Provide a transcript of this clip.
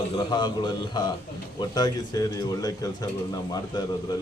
ಗ್ರಹಗಳೆಲ್ಲ ಒಟ್ಟಾಗಿ ಸೇರಿ ಒಳ್ಳೆ ಕೆಲಸಗಳನ್ನ ಮಾಡ್ತಾ ಇರೋದ್ರಲ್ಲಿ.